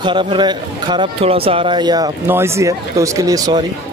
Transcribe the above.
खराब थोड़ा सा आ रहा है या नॉइजी है तो उसके लिए सॉरी।